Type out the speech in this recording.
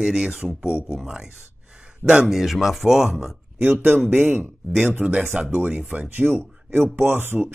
Mereço um pouco mais. Da mesma forma, eu também, dentro dessa dor infantil, eu posso